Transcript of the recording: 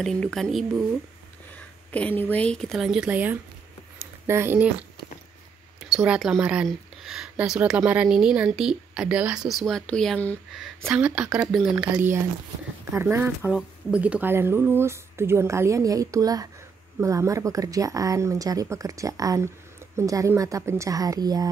Merindukan ibu. Oke, anyway, kita lanjut lah ya. Nah, ini surat lamaran. Nah, surat lamaran ini nanti adalah sesuatu yang sangat akrab dengan kalian. Karena kalau begitu kalian lulus, tujuan kalian ya itulah melamar pekerjaan, mencari pekerjaan, mencari mata pencaharian.